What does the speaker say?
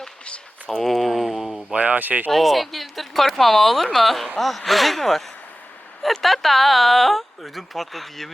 Oo, bayağı şey. Ay sevgilim, dur. Korkma ama, olur mu? Ah, böcek mi var? Tata. Ödüm patladı yemin.